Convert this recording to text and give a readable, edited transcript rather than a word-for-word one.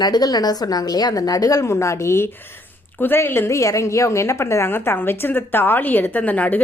நடுகல் நட சொன்னாங்க இல்லையா, அந்த நடுகல் முன்னாடி குதிரையிலேருந்து இறங்கி அவங்க என்ன பண்ணுறாங்க, தான் வச்சிருந்த தாலி எடுத்து அந்த நடுகல்.